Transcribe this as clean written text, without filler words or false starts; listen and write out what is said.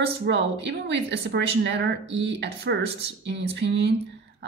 First row, even with a separation letter E at first in its pinyin,